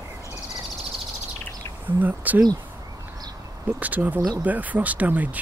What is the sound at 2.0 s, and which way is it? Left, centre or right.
Speech, right.